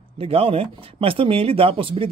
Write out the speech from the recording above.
Legal, né? Mas também ele dá a possibilidade.